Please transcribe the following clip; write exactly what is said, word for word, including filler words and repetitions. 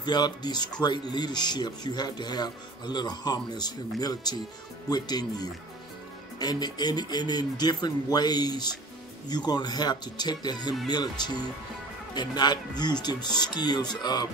Develop these great leaderships, you have to have a little humbleness, humility within you. And, and, and in different ways, you're gonna have to take that humility and not use them skills of